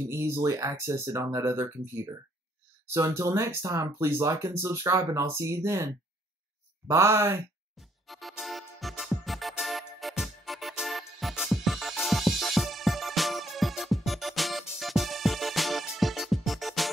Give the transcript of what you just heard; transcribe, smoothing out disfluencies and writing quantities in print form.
Easily access it on that other computer. So until next time, please like and subscribe, and I'll see you then. Bye!